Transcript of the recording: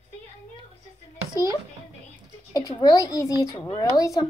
See? It's really easy. It's really simple.